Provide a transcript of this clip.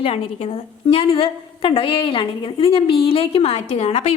ഇരിക്കുന്നത്. ഞാനിത് കണ്ടോ, എയിലാണ് ഇരിക്കുന്നത്. ഇത് ഞാൻ ബിയിലേക്ക് മാറ്റുകയാണ്. അപ്പോൾ.